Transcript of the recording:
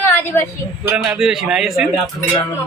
আদিবাসী। পুরান আদিবাসী না ইয়াসিন?